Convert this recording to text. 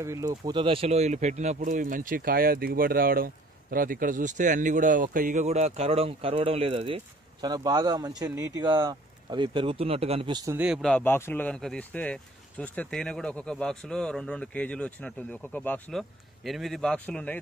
వీళ్ళు పూత దశలో వీళ్ళు పెట్టినప్పుడు మంచి కాయ దిగుబడి రావడం, తర్వాత ఇక్కడ చూస్తే అన్ని కూడా ఒక్క ఈగ కూడా కరవడం లేదు. అది చాలా బాగా మంచి నీట్గా అవి పెరుగుతున్నట్టు కనిపిస్తుంది. ఇప్పుడు ఆ బాక్సులలో కనుక తీస్తే చూస్తే తేనె కూడా ఒక్కొక్క బాక్సులో 2-2 కేజీలు వచ్చినట్టుంది. ఒక్కొక్క బాక్సులో 8 బాక్సులు ఉన్నాయి.